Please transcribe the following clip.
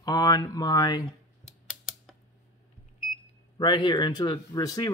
on my, right here into the receiver.